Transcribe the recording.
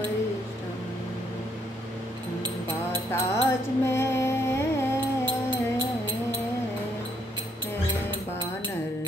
वरिष्ठं वातात्मजं वानर।